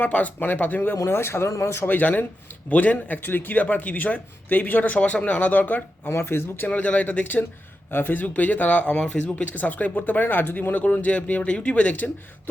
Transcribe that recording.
আমার মানে প্রাথমিকভাবে মনে হয় সাধারণ মানুষ সবাই জানেন, বোঝেন অ্যাকচুয়ালি কী ব্যাপার, কী বিষয়। তো এই বিষয়টা সবার সামনে আনা দরকার। আমার ফেসবুক চ্যানেলে যারা এটা দেখছেন, ফেসবুক পেজে, তারা আমার ফেসবুক পেজকে সাবস্ক্রাইব করতে পারেন। আর যদি মনে করুন যে আপনি এটা ইউটিউবে দেখছেন, তো